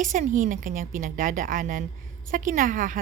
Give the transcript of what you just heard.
Sanhi ng kanyang pinagdadaanan sa.